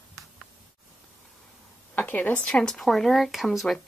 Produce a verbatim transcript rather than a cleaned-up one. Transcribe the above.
Okay, this transporter comes with